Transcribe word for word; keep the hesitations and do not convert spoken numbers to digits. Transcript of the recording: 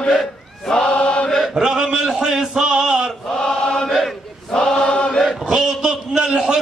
صامد رغم الحصار، صامد صامد غوطتنا الحرة.